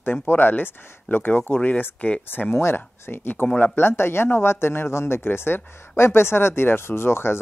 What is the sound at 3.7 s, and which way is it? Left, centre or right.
Speech, left.